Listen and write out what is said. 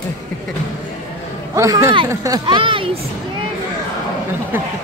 Oh my! Ah, you scared me.